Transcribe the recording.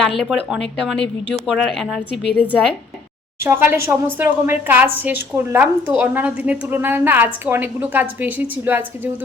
জানলে পরে অনেকটা মানে ভিডিও করার এনার্জি বেড়ে যায়। সকালে সমস্ত রকমের কাজ শেষ করলাম। তো অন্যান্য দিনের তুলনায় না আজকে অনেকগুলো কাজ বেশি ছিল। আজকে যেহেতু